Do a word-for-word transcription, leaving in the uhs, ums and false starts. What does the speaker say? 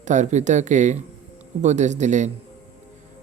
তার পিতাকে উপদেশ দিলেন।